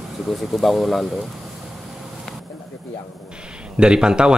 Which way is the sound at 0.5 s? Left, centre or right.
Centre.